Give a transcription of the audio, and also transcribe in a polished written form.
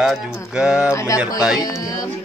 Juga menyertai.